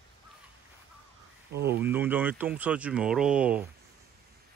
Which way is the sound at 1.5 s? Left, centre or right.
Right.